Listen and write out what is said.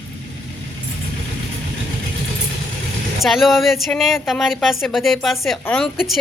ચાલો, હવે છે ને તમારી પાસે બધે પાસે અંક છે.